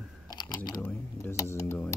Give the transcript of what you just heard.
Does it go in? This doesn't go in.